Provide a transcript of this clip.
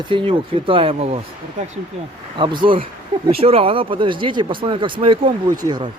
Фенюк, вітаємо вас. Спартак чемпион. Обзор. Еще рано, подождите, посмотрим, как с Маяком будете играть.